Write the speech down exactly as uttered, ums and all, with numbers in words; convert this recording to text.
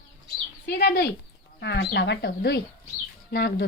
సీదా దుయ్. ఆ, అట్లా పట్టు, దుయ్ నాకు.